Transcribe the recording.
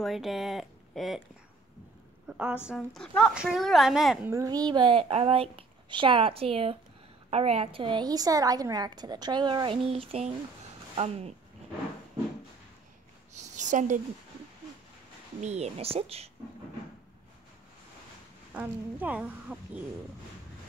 Enjoyed it. It was awesome. Not trailer, I meant movie, but I like shout out to you. I react to it. He said I can react to the trailer or anything. He sent me a message. Yeah, I hope you.